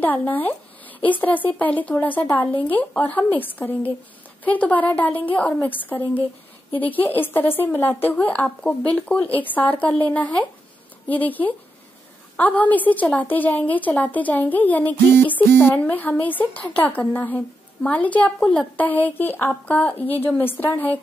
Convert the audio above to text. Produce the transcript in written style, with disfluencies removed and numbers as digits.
डालना है। इस तरह से पहले थोड़ा सा डाल लेंगे और हम मिक्स करेंगे, फिर दोबारा डालेंगे और मिक्स करेंगे। ये देखिए, इस तरह से मिलाते हुए आपको बिल्कुल एक सार कर लेना है। ये देखिए, अब हम इसे चलाते जाएंगे चलाते जाएंगे, यानी कि इसी पैन में हमें इसे ठंडा करना है। मान लीजिए आपको लगता है कि आपका ये जो मिश्रण है